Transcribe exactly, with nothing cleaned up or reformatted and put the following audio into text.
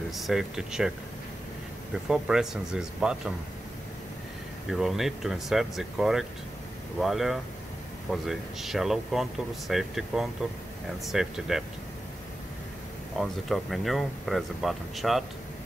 The safety check. Before pressing this button, you will need to insert the correct value for the shallow contour, safety contour and safety depth. On the top menu, press the button chart.